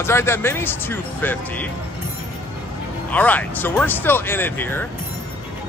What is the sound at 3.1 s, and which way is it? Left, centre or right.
Speech, centre.